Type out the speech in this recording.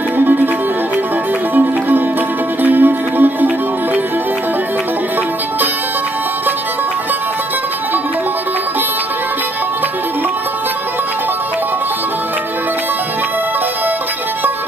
(no speech)